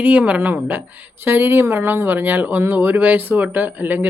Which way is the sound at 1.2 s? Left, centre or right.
Right.